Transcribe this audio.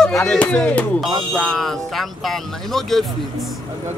I dey tell you. Calm down, calm down. You no get faith.